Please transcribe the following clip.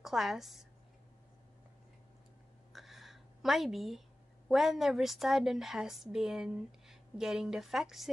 Class. Maybe when every student has been getting the vaccine.